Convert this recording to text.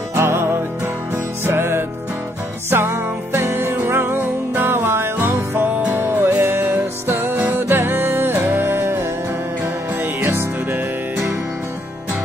I said something wrong, now I long for yesterday. Yesterday.